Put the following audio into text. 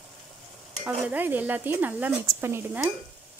அவ்வளோதான். இது எல்லாத்தையும் நல்லா மிக்ஸ் பண்ணிவிடுங்க.